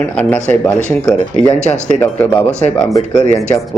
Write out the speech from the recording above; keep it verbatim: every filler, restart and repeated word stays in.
अण्णासाहेब भालशंकर यांच्या हस्ते डॉक्टर बाबासाहेब आंबेडकर यांच्या.